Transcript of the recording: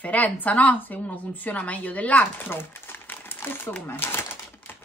Differenza, no? Se uno funziona meglio dell'altro. Questo com'è?